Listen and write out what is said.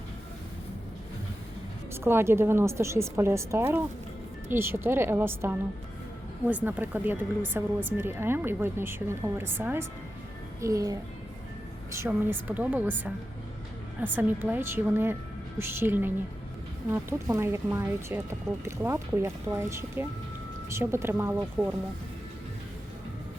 В складі 96 поліестеру і 4 еластану. Ось, наприклад, я дивлюся в розмірі М, і видно, що він оверсайз. І що мені сподобалося, самі плечі, вони ущільнені. А тут вони як мають таку підкладку, як плечики, щоб тримало форму.